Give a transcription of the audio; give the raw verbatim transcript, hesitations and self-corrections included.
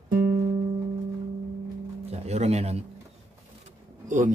자, 이러면은 음이.